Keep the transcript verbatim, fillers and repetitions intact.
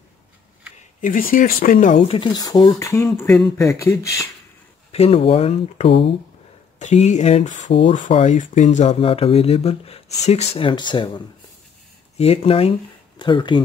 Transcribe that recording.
If you see its pin out, it is fourteen pin package. Pin one, two, three and four, five pins are not available. six and seven, eight, nine, thirteen.